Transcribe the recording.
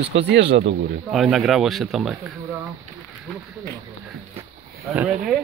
Wszystko zjeżdża do góry. Ale nagrało się, Tomek. Ready?